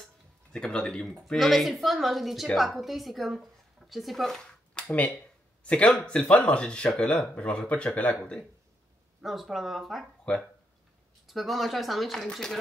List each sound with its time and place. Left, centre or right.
0.5 s a woman's voice: centre
4.9 s speech: left
9.2 s a woman's voice: centre
10.3 s speech: centre
11.2 s a woman's voice: centre